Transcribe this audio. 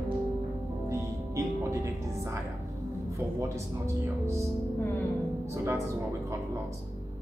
The inordinate desire for what is not yours. So that is what we call lust.